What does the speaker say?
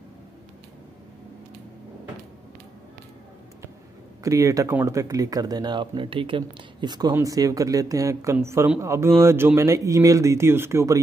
Create account पे click कर देना है आपने, ठीक है। इसको हम सेव कर लेते हैं, कंफर्म। अब जो मैंने ईमेल दी थी उसके ऊपर।